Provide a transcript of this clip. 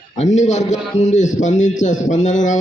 అన్ని వర్గాల నుండి స్పందన రావాలి.